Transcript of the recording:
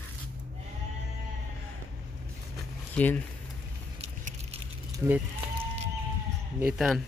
Keyin metan.